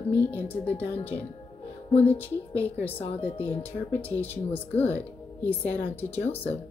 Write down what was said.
Me into the dungeon. When the chief baker saw that the interpretation was good, he said unto Joseph,